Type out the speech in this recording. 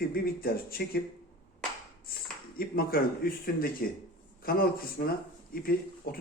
Bir miktar çekip ip makarın üstündeki kanal kısmına ipi.